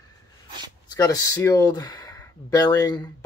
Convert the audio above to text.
It's got a sealed bearing.